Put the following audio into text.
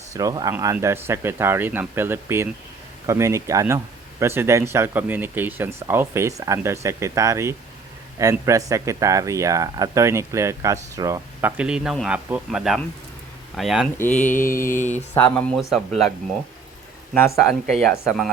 Castro, ang Undersecretary ng Philippine Presidential Communications Office, Undersecretary and Press Secretary Attorney Claire Castro. Pakilinaw nga po, Madam. Ayan, isama mo sa vlog mo. Nasaan kaya sa mga